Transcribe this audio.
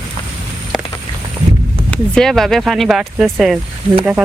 যেভাবে পানি বাড়তেছে দেখা।